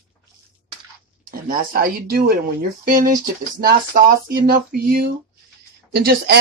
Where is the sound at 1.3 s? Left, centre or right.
Right.